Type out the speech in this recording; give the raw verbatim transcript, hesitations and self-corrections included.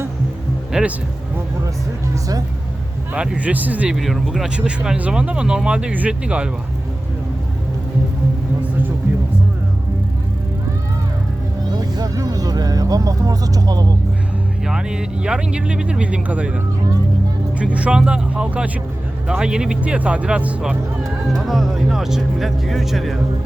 Neresi? Bu burası kilise. Ben ücretsiz diye biliyorum. Bugün açılış aynı zamanda ama normalde ücretli galiba. Burası da çok iyi, baksana ya. Ama girebiliyor muyuz oraya ya? Ben baktım, orası çok kalabalık. Yani yarın girilebilir bildiğim kadarıyla. Çünkü şu anda halka açık. Daha yeni bitti ya, tadilat var. Şu anda yine açık, millet giriyor içeriye.